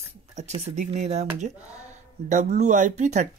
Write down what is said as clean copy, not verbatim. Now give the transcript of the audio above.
अच्छे से दिख नहीं रहा है मुझे, WIP 30।